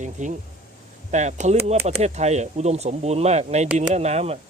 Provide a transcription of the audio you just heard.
องทิ้ง แต่ทะลึ่งว่าประเทศไทยอ่ะอุดมสมบูรณ์มากในดินและน้ำอ่ะ